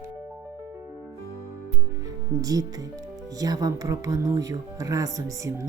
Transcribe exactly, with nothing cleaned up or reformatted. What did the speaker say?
Діти, я вам пропоную разом зі мною.